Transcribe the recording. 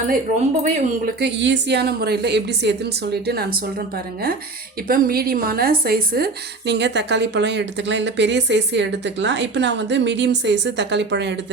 ரொம்பவே உங்களுக்கு ஈஸியான முறையில் எப்படி செய்யுதுன்னு சொல்லிட்டு நான் சொல்கிறேன் பாருங்கள். இப்போ மீடியமான சைஸு நீங்கள் தக்காளி பழம் எடுத்துக்கலாம், இல்லை பெரிய சைஸு எடுத்துக்கலாம். இப்போ நான் வந்து மீடியம் சைஸு தக்காளி பழம் எடுத்து.